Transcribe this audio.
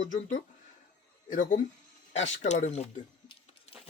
পর্যন্ত এরকম অ্যাশ কালারের মধ্যে।